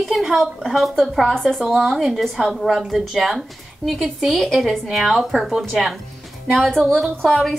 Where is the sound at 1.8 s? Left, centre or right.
Centre.